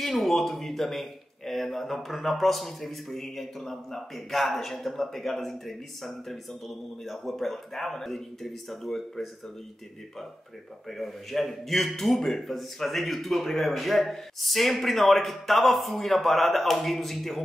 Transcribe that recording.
E no outro vídeo também, na próxima entrevista, porque a gente já entrou na pegada, já entramos na pegada das entrevistas, sabe, entrevistando todo mundo no meio da rua pré-lockdown, né? De entrevistador, apresentador de TV para pregar o evangelho, de youtuber, fazer de youtuber pra pregar o evangelho. Sempre na hora que tava fluindo a parada, alguém nos interrompeu.